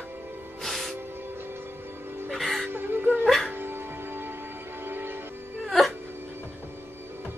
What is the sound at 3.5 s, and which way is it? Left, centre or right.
Music, right.